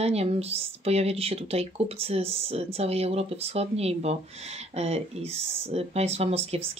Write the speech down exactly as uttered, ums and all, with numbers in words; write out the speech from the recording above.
Pojawiali się tutaj kupcy z całej Europy Wschodniej, bo i z państwa moskiewskiego.